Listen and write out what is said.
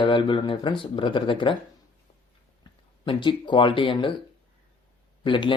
Available ఉన్నాయి friends brother దగ్గర. మంచి quality and blood line.